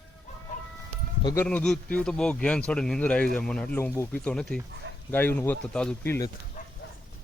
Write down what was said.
વગરનું દૂધ પીવું તો બહુ જ્ઞાન ચડે, નીંદર આવી જાય મને, એટલે હું બહુ પીતો નથી. ગાયનું હોત તો તાજું પી લેત.